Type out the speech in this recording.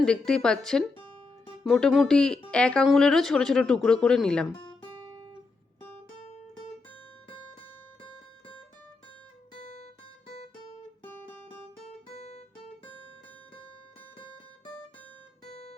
দেখতেই পাচ্ছেন, মোটামুটি এক আঙুলেরও ছোট ছোট টুকরো করে নিলাম।